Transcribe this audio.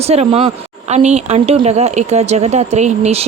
అవసరమా అని అంటుండగా ఇక జగదాత్రి నిషి.